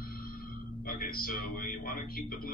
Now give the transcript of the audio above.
Okay, so we want to keep the blue.